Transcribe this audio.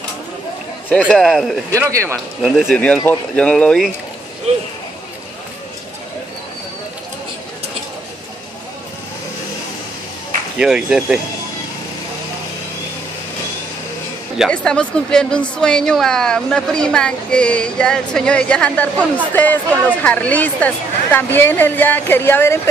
César. ¿Bien o qué, man? ¿Dónde se unió el J? Yo no lo vi. Yo, Vicente. Ya. Estamos cumpliendo un sueño a una prima que ya el sueño de ella es andar con ustedes, con los jarlistas. También ella quería ver en